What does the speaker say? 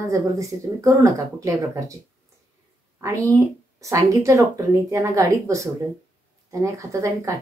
जबरदस्ती तुम्ही करू नका कुठल्याही प्रकारची. आणि सांगितलं डॉक्टरनी, त्यांना गाडीत बसवलं, त्यांना एक हातात आम्ही काठी.